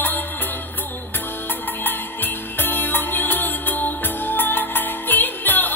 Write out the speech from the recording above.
Thương vô bờ vì tình yêu như nụ hoa chỉ nở.